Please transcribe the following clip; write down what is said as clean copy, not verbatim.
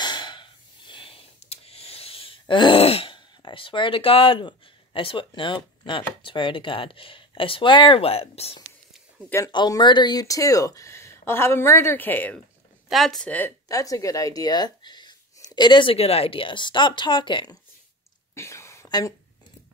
Ugh. I swear to God. I swear, nope, not swear to God. I swear, Webs. I'll murder you too. I'll have a murder cave. That's it. That's a good idea. It is a good idea. Stop talking. I'm.